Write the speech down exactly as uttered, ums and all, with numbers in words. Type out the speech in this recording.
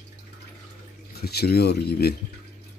Kaçırıyor gibi.